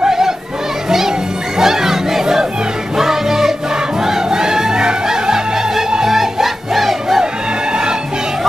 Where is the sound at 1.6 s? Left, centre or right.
Centre.